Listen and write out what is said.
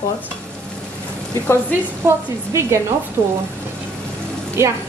Pot, because this pot is big enough to, yeah.